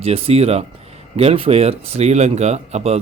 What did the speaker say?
Jazeera, Gulf Air, Sri Lanka. അപ്പോൾ